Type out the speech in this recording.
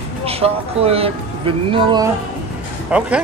Chocolate, vanilla. Okay.